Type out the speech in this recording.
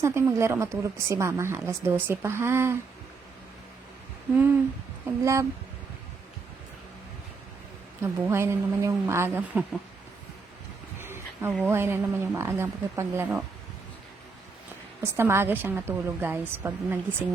Natin maglaro, matulog pa si mama ha. Alas 12 pa ha. Love. Nabuhay na naman yung maaga mo. Nabuhay na naman yung maagang pakipaglaro. Basta maaga siyang natulog, guys. Pag nagising.